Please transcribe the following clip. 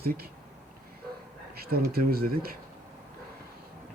Kestik. Uçlarını temizledik.